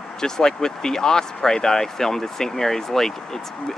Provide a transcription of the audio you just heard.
Just like with the osprey that I filmed at St. Mary's Lake, it's